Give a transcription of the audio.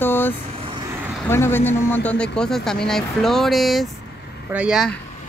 Bueno, venden un montón de cosas. También hay flores por allá.